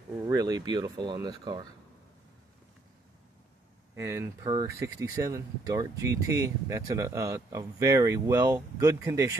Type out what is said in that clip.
Really beautiful on this car. And per 67 Dart GT, that's in a very well, good condition.